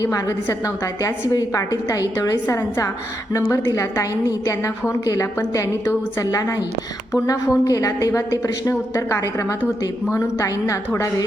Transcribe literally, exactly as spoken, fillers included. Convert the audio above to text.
मार्ग दिसत नव्हता. त्याचवेळी पाटील ताई तळवे सरांचा नंबर दिला. ताईंनी त्यांना फोन केला, पण त्यांनी तो उचलला नाही. पुन्हा फोन केला तेव्हा ते प्रश्न उत्तर कार्यक्रमात होते, म्हणून ताईंना थोडा वेळ.